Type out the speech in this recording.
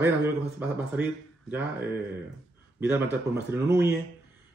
Yo creo que va a salir ya. Vidal va a entrar por Marcelino Núñez.